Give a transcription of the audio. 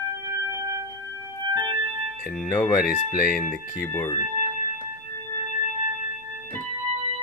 And nobody's playing the keyboard.